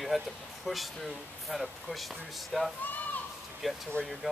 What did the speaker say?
You had to push through, kind of push through stuff to get to where you're going.